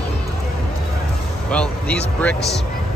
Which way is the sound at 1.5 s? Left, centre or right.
Centre.